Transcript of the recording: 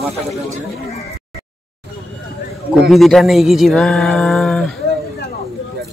କୋବି ଦିଟା ନେଇକି ଯିବା।